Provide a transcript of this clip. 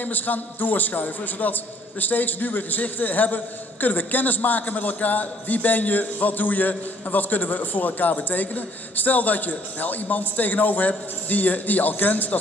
Gaan doorschuiven, zodat we steeds nieuwe gezichten hebben. Kunnen we kennis maken met elkaar. Wie ben je, wat doe je en wat kunnen we voor elkaar betekenen? Stel dat je wel iemand tegenover hebt die je al kent. Dat